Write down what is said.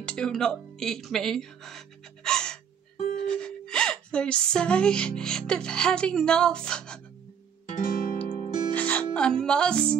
Do not need me. They say they've had enough. I must.